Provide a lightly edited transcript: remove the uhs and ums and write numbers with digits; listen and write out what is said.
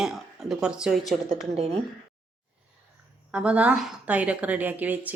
ഇത് കുറച്ച് ഒഴിച്ചു കൊടുത്തിട്ടുണ്ട് ഇനി. അപ്പോൾ അതാ തൈരൊക്കെ റെഡിയാക്കി വെച്ച്.